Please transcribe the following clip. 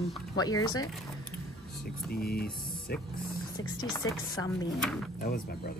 What year is it? 66. 66 Sunbeam. That was my brother.